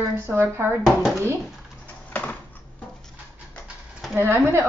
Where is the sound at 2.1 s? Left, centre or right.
Left.